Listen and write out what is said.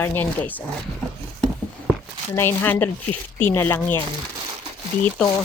Yan guys. Oh. So, 950 na lang yan. Dito.